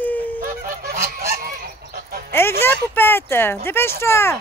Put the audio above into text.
Eh viens, poupette, dépêche-toi.